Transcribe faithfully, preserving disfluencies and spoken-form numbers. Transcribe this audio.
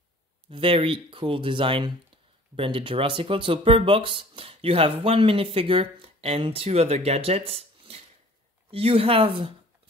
Very cool design, branded Jurassic World. So per box, you have one minifigure and two other gadgets. You have